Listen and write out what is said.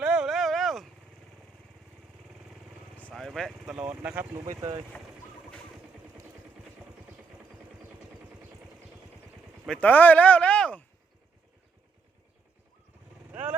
เร็วเร็วเร็ว สายแวะตลอดนะครับหนูใบเตย ใบเตยเร็วเร็ว เร็ว.